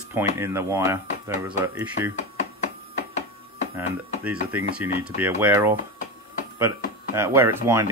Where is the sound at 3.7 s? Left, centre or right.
Centre.